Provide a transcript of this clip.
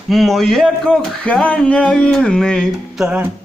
Моє кохання вільний птах.